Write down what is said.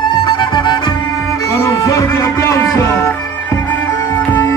Con un fuerte aplauso.